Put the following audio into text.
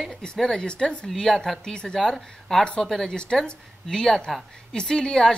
इसने रेजिस्टेंस लिया था, 30,800 पे रेजिस्टेंस लिया था, इसीलिए आज।